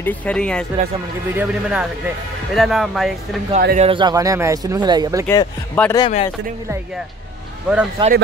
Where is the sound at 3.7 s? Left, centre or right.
Right.